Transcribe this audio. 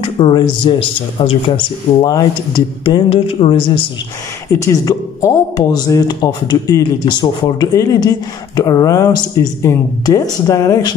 Resistor. As you can see, light dependent resistor. It is the opposite of the LED. So for the LED, the arrows is in this direction.